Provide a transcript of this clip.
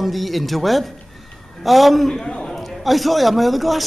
On the interweb. I thought I had my other glasses.